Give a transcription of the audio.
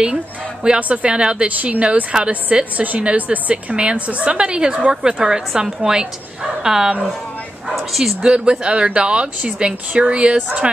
We also found out that she knows how to sit, so she knows the sit command. So somebody has worked with her at some point. She's good with other dogs. She's been curious,